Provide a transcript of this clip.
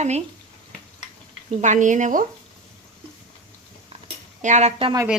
আমি বানিয়ে নেব। আর একটা আমার।